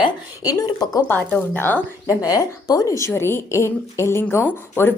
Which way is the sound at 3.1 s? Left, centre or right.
Left.